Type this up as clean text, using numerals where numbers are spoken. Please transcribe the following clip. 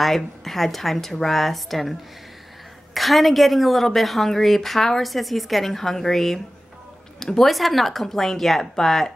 I've had time to rest and kind of getting a little bit hungry. Power says he's getting hungry. Boys have not complained yet, but